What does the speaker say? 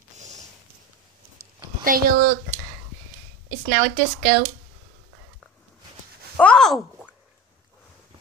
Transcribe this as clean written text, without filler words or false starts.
Take a look. It's now a disco. Oh!